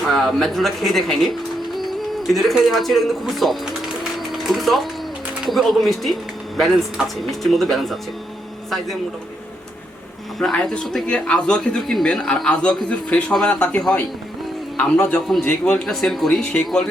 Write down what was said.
ম্যাজুলটা খেয়ে দেখাইনি, কিন্তু এটা খেয়ে দেখাচ্ছি, এটা কিন্তু খুবই সফট, খুবই সফট, খুবই অল্প মিষ্টি, ব্যালেন্স আছে, মিষ্টির মধ্যে ব্যালেন্স আছে, সাইজে মোটামুটি। আপনার আয়াতের থেকে আজোয়া খেজুর কিনবেন, আর আজোয়া খেজুর ফ্রেশ হবে না তা কি হয়? আমরা যখন যে কোয়ালিটিটা সেল করি সেই কোয়ালিটি।